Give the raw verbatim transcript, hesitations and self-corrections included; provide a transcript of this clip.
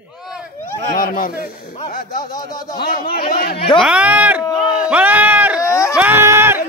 মার মার মার মার মার।